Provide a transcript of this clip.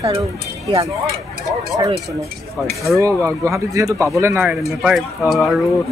আৰু পিঁয়াজ, আৰু একো নাই। হয়, আৰু গুৱাহাটীত যিহেতু পাবলৈ নাই, নাপায় আৰু।